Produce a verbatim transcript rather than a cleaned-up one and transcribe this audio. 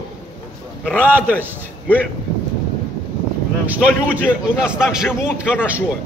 Радость, мы, что люди у нас так живут хорошо.